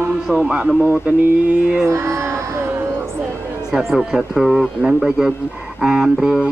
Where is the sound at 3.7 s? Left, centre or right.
Centre.